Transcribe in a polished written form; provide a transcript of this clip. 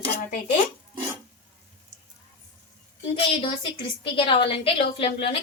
తర్వాత అయితే ఇంకా ఈ దోశ క్రిస్పీగా రావాలంటే లో ఫ్లేమ్లోనే.